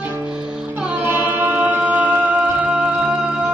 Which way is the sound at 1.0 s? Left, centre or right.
Right.